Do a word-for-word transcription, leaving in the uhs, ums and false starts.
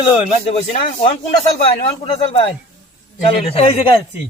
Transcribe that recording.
Loan মাঝে বসি না, ওয়ান কোনটা চালবাই, ওয়ান কোনটা চালবাই। এই যে গাইছি।